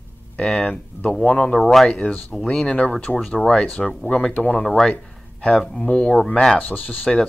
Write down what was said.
And the one on the right is leaning over towards the right. So we're going to make the one on the right have more mass. Let's just say that's